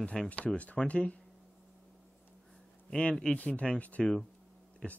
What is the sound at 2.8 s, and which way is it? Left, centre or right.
Speech, centre.